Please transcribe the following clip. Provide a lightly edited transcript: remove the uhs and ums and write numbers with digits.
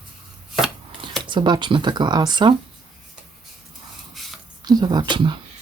Zobaczmy tego asa. Zobaczmy.